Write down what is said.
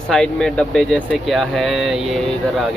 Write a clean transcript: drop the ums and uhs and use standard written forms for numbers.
Side में डब्बे जैसे क्या है ये इधर आ।